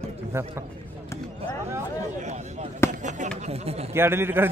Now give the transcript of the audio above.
क्या डिलीट कर?